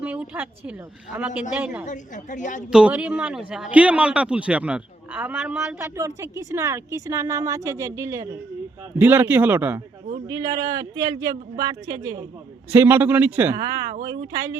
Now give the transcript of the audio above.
আমি উঠাচ্ছিল, আমাকে দেয় না। তো গরিব মানুষ। আর কে মালটা তুলছে আপনার? আমার মালটা টরছে কৃষ্ণার, কৃষ্ণা নাম আছে যে ডিলার। ডিলার কি হলো ওটা? ও ডিলার তেল যে বাড়ছে যে, সেই মালটা তুলে নিচ্ছে। হ্যাঁ, ওই উঠাইলি।